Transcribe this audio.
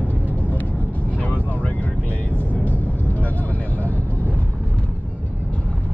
There was no regular glaze. That's vanilla.